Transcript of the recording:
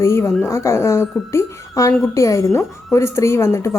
വന്നു. ആ കുട്ടി ആൺകുട്ടിയായിരുന്നു. ഒരു സ്ത്രീ വന്നിട്ട്.